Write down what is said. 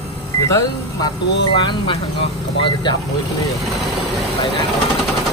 និយាយទៅមកតួឡានម៉ាស់ទាំងអស់កុំឲ្យទៅចាប់មួយគ្នាតែណា។